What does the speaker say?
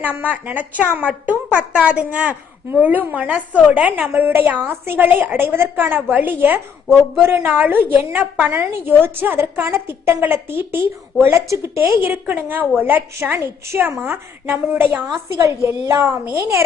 நம்ம நினைச்சா மட்டும் பத்தாதுங்க. முழு மனசோட நம்மளுடைய ஆசைகளை அடைவதற்கான வழிய ஒவ்வொரு நாளும் என்ன பண்ணணும்னு யோசிச்சு அதற்கான திட்டங்களை தீட்டி உழைச்சுக்கிட்டே இருக்கணுங்க. உழைச்சா நிச்சயமா நம்மளுடைய ஆசைகள் எல்லாமே.